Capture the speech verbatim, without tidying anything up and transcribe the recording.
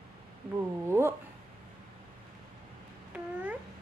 Bu.